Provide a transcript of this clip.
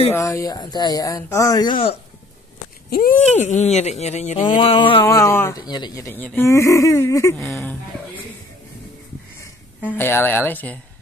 Aya, teu ayaan. Aya. Ih, nyeri nyeri nyeri nyeri nyeri nyeri nyeri nyeri. Aya ale-ale sih.